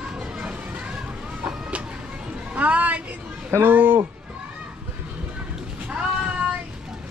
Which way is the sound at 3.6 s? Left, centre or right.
Right.